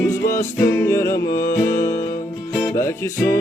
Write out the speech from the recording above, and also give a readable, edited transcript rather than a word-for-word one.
Buz bastım yarama. Belki son.